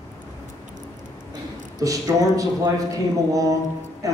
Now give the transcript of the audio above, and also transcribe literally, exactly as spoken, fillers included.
The storms of life came along, and